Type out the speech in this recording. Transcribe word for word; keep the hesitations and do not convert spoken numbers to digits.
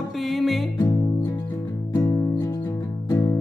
Be me.